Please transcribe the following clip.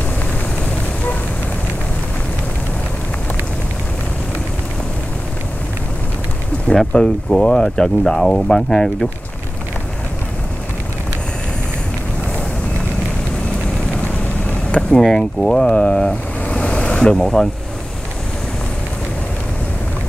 Ngã tư của trận đạo Ban 2 của chú. Cắt ngang của đường Mậu Thân.